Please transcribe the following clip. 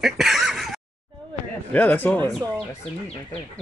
Yeah, that's all. That's the meat right there.